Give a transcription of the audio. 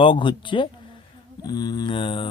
হচ্ছে।